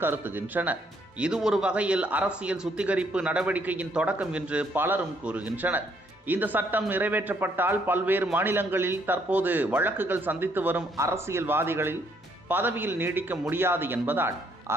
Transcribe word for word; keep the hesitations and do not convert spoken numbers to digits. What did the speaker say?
கருத்துகின்றனர். இது ஒரு வகையில் அரசியல் சுத்திகரிப்பு நடவடிக்கையின் தொடக்கம் என்று பலரும் கூறுகின்றனர். இந்த சட்டம் நிறைவேற்றப்பட்டால் பல்வேறு மாநிலங்களில் தற்போது வழக்குகள் சந்தித்து வரும் அரசியல்வாதிகளில் பதவியில் நீடிக்க முடியாது என்பதால்.